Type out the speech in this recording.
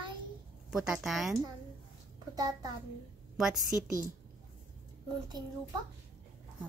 Putatan? Putatan. What city? Muntinlupa.